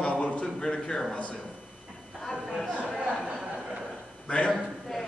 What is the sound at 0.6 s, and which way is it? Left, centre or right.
Speech, centre.